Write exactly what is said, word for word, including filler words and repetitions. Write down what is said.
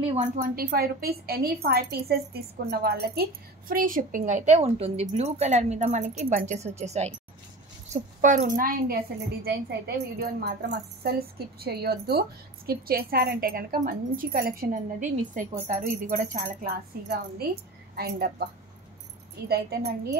One twenty five rupees. Any five pieces తీసుకున్న వాళ్ళకి free shipping అయితే ఉంటుంది. బ్లూ కలర్ మీద మనకి బంచెస్ వచ్చేసాయి. సూపర్ ఉన్నాయండి అసలు డిజైన్స్ అయితే. వీడియోని మాత్రం అస్సలు స్కిప్ చేయొద్దు. స్కిప్ చేశారంటే కనుక మంచి కలెక్షన్ అన్నది మిస్ అయిపోతారు. ఇది కూడా చాలా క్లాసీగా ఉంది. అండ్ అబ్బా, ఇదైతేనండి.